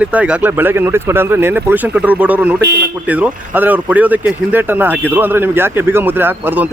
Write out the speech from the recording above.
ಈಗಾಗಲೇ ಬೆಳಗ್ಗೆ ನೋಟಿಸ್ ಕೊಟ್ಟ, ಅಂದ್ರೆ ನಿನ್ನೆ pollution control board ಅವರು ನೋಟಿಸ್ ಅನ್ನ ಕೊಟ್ಟಿದ್ರು. ಆದರೆ ಅವರು ಪಡೆಯೋದಕ್ಕೆ ಹಿಂದೇಟನ್ನ ಹಾಕಿದ್ರು. ಅಂದ್ರೆ ನಿಮ್ಗೆ ಯಾಕೆ ಬೀಗ ಮುದ್ರೆ ಹಾಕಬಾರ್ದು ಅಂತ.